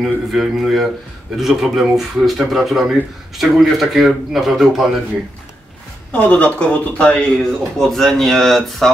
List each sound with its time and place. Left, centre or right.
0.0 s speech: centre
6.1 s speech: left
7.7 s speech: centre